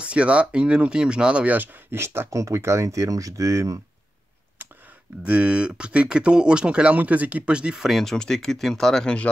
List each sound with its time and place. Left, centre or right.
0.0 s speech: right
1.6 s speech: right
2.3 s speech: right
5.2 s speech: right
7.8 s speech: centre